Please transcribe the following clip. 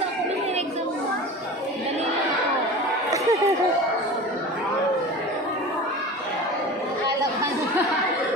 Ako yung exam mo. Dali lang po. Akala ko.